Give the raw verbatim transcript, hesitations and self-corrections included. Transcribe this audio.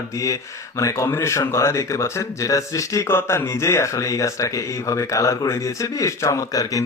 দিয়ে মানে কম্বিনেশন করা দেখতে পাচ্ছেন, যেটা সৃষ্টিকর্তা নিজেই আসলে এই গাছটাকে এইভাবে কালার করে দিয়েছে। বেশ চমৎকার কিন্তু।